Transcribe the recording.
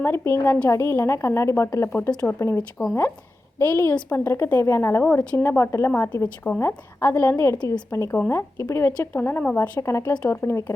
மாதிரி பீங்கான் ஜாடி இல்லைனா கண்ணாடி பாட்டிலில் போட்டு ஸ்டோர் பண்ணி வச்சுக்கோங்க. டெய்லி யூஸ் பண்ணுறதுக்கு தேவையான அளவு ஒரு சின்ன பாட்டிலில் மாற்றி வச்சுக்கோங்க. அதுலேருந்து எடுத்து யூஸ் பண்ணிக்கோங்க. இப்படி வச்சுக்கிட்டோன்னா நம்ம வருஷ கணக்கில் ஸ்டோர் பண்ணி வைக்கிற.